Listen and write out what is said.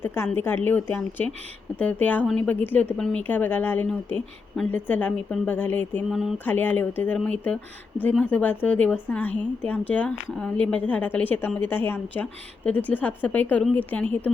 तर कांदे काढले होते आमचे, तर ते आहोने बघितले होते, पण मी काय बघायला आले नव्हते. म्हटलं चला मी पण बघायला येते म्हणून खाली आले होते. तर मग इथं जे म्हसोबाचं देवस्थान आहे ते आमच्या लिंबाच्या झाडाखाली शेतामध्येच आहे आमच्या. तर तिथलं साफसफाई करून घेतली आणि हे.